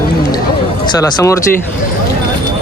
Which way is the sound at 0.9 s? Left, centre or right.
Centre.